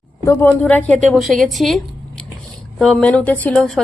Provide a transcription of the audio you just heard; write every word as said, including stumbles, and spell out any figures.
তো বন্ধুরা, খেতে বসে গেছি। তো মেনুতে ছিল।